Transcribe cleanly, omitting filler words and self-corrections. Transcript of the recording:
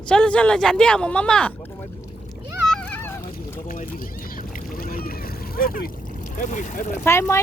চলো চলো, জান দিয়ে আমো মামা। Five.